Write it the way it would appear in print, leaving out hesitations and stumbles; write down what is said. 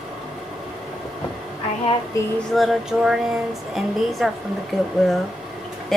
I have these little Jordans, and these are from the Goodwill.